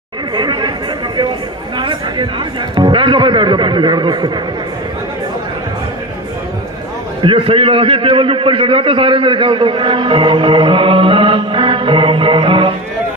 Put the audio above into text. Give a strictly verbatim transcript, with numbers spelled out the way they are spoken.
बैठ जाओ भाई, बैठ जाओ, बैठ जाओ दोस्तों। ये सही लगा दिया, टेबल के ऊपर चढ़ जाते सारे मेरे ख्याल तो।